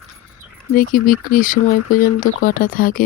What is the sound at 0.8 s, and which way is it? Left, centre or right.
Speech, left.